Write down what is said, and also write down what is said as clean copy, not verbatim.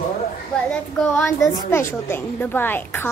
But let's go on the special thing, the bike.